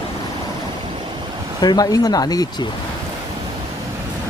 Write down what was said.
설마 잉어는 아니겠지?